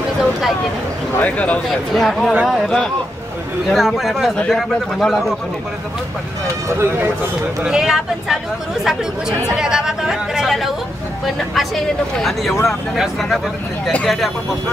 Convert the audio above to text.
तुम्ही जाऊन काय केलं? नाही, आपल्याला हे बघा, जरांगे पाटलासाठी आपल्याला थांबावं लागेल सुनील. हे आपण चालू करू, साखळी उपोषण सगळ्या गावागावात करायला लावू, पण असे नको. आणि एवढं आपल्याला सांगा, त्यांच्यासाठी आपण बसलो.